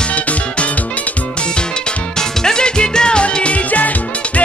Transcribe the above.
Ezikide Onije.